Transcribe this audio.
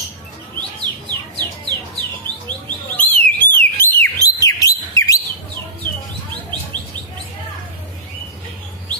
(no speech)